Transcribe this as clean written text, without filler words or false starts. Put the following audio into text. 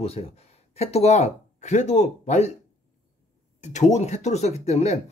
보세요. 태토가 그래도 좋은 태토를 썼기 때문에.